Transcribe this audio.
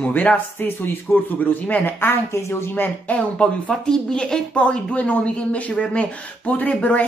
Muoverà, stesso discorso per Osimhen, anche se Osimhen è un po' più fattibile. E poi due nomi che invece per me potrebbero